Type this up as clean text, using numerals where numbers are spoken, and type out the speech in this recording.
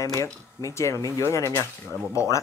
Hai miếng, miếng trên và miếng dưới nha anh em nha, gọi là một bộ đấy.